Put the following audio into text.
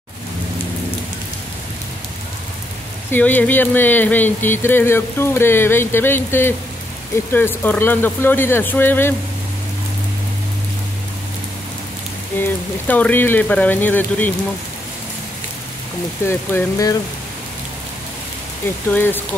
Sí, hoy es viernes 23 de octubre 2020. Esto es Orlando, Florida. Llueve. Está horrible para venir de turismo, como ustedes pueden ver. Esto es